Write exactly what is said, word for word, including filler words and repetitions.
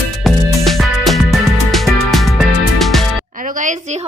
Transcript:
আৰু গাইজ, যি।